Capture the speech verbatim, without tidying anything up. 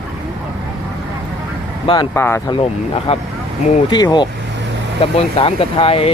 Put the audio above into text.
บ้านป่าถล่มนะครับ หมู่ที่ หก ตำบลสามกระไทย